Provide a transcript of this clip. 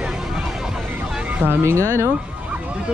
Sa aming ano,